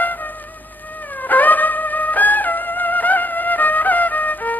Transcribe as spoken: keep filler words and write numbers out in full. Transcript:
(no speech)